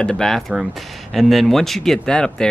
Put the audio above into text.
The bathroom. And then once you get that up there,